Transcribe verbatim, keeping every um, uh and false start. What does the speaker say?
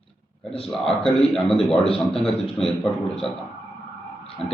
కానీ అసలు ఆకలి అన్నది వాళ్ళు సొంతంగా తెచ్చుకునే ఏర్పాటు కూడా చేద్దాం. అంటే.